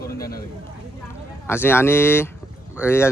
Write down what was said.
करून देणार आहे. असे आणि.